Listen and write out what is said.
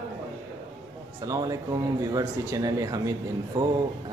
سلام علیکم ویورز چینل حمید انفو.